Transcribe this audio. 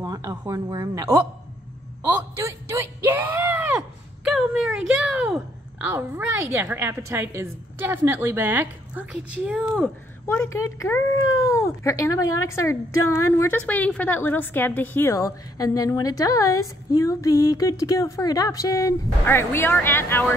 Want a hornworm now? Oh, oh, do it, do it, yeah! Go, Mary, go! All right, yeah, her appetite is definitely back. Look at you. What a good girl. Her antibiotics are done. We're just waiting for that little scab to heal. And then when it does, you'll be good to go for adoption. All right, we are at our